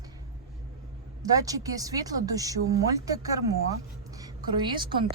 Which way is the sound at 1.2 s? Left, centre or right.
Centre.